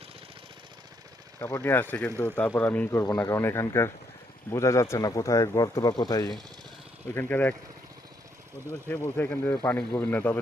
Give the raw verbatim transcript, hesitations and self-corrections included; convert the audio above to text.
কাপড় নিয়ে আসছি, কিন্তু তারপর আমি ই করবো না, কারণ এখানকার বোঝা যাচ্ছে না কোথায় গর্ত বা কোথায়। ওইখানকার এক অধিবাসী সে বলছে এখান থেকে পানি গভীর না, তবে।